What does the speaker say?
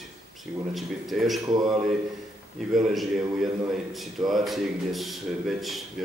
Sigurno će biti teško, ali i Velež je u jednoj situaciji gdje su se već